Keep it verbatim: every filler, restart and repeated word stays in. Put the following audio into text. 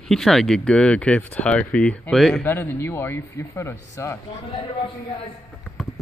He trying to get good, okay, photography, but Hey, man, I'm better than you are. Your, your photos suck. Sorry for that interruption, guys.